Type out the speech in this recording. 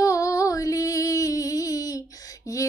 बोली। ये।